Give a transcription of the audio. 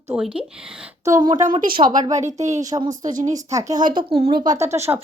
তৈরি। তো মোটামুটি সবার বাড়িতে এই সমস্ত জিনিস থাকে, হয়তো কুমড়ো পাতাটা সব।